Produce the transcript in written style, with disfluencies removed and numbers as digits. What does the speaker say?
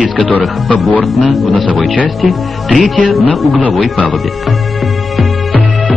Из которых побортно в носовой части, третья на угловой палубе.